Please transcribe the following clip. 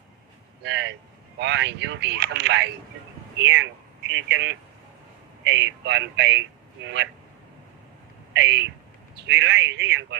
เออขอให้อยู่ดีสำบาย เฮียงคือจัง ไอ้ตอนไปหมวด ไอ้ วิไลคือหยังก่อน